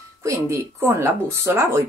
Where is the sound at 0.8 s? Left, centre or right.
Right.